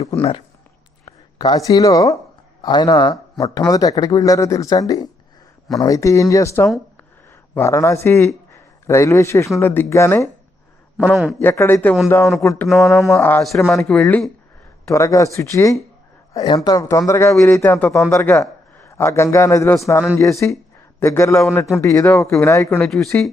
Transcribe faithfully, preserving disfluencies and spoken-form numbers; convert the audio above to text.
చేరుకున్నారు. కాశీలో ఆయన మొట్టమొదట ఎక్కడికి వెళ్ళారో తెలుసా అండి? మనమైతే ఏం చేస్తాం? వారణాసి రైల్వే స్టేషన్లో దిగ్గానే మనం ఎక్కడైతే ఉందాం అనుకుంటున్నామో ఆ ఆశ్రమానికి వెళ్ళి త్వరగా శుచి అయి ఎంత తొందరగా వీలైతే అంత తొందరగా ఆ గంగా నదిలో స్నానం చేసి దగ్గరలో ఉన్నటువంటి ఏదో ఒక వినాయకుడిని చూసి.